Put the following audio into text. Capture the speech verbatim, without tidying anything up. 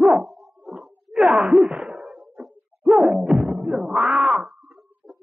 啊！